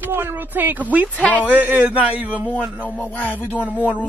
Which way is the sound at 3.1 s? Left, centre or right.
Left.